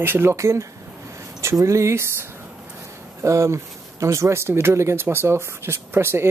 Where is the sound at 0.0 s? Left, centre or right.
Right.